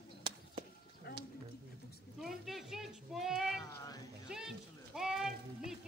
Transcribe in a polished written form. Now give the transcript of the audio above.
26.65 meter.